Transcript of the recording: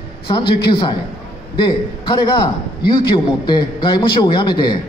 39歳で、彼が勇気を持って外務省を辞めて。